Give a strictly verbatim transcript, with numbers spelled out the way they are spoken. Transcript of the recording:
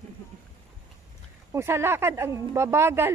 Kung sa lakad, ang babagal.